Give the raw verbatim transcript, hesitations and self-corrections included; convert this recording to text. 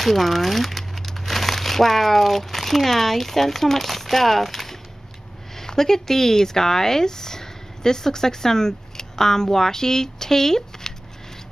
Too long. Wow, Tina, you sent so much stuff. Look at these guys. This looks like some um, washi tape.